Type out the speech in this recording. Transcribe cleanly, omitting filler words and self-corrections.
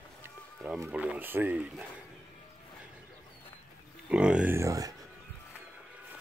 Rampuli on siinä. Ai ai.